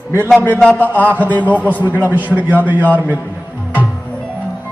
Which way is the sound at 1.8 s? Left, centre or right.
Right.